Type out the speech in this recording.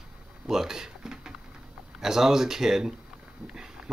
Look, as I was a kid,